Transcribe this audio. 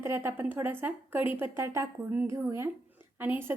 तर आता आपण थोडासा कढीपत्ता टाकून घेऊया आणि.